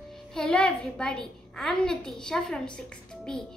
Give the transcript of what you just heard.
Hello everybody, I'm Nitisha from 6th B.